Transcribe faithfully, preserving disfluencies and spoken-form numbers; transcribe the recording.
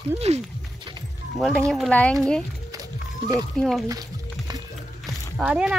बोल रही हैं बुलाएंगे, देखती हूँ अभी। अरे ना।